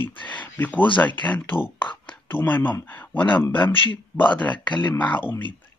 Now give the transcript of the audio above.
Because I can talk to my mom، وأنا بمشي بقدر أتكلم مع أمي.